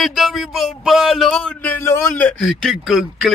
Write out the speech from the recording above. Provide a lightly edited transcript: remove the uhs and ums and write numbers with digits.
Está mi papá, Lourdes, Lourdes, que con.